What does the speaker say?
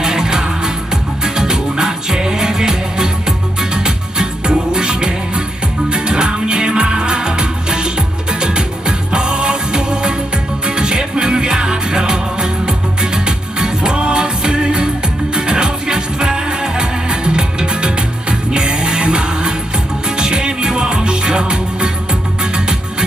Czeka tu na ciebie, uśmiech dla mnie masz. Pozwól ciepłym wiatrom włosy rozwiać twe. Nie martw się miłością.